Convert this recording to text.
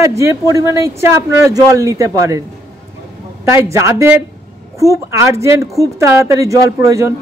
যে পরিমাণে ইচ্ছা আপনারা জল নিতে পারেন। তাই যাদের খুব আর্জেন্ট, খুব তাড়াতাড়ি জল প্রয়োজন,